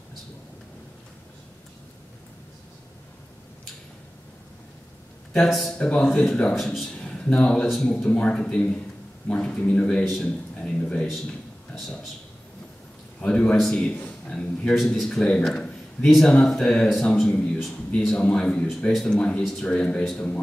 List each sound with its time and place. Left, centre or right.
5.4 s speech: centre
5.8 s speech: centre
6.9 s a sound: centre
7.6 s speech: centre
7.9 s speech: centre
13.2 s speech: centre
14.7 s a man's voice: centre